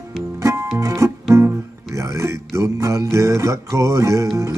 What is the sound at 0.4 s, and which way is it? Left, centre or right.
Music, right.